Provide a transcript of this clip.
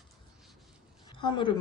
Hamurumu